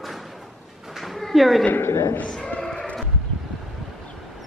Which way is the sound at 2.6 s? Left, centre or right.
Centre.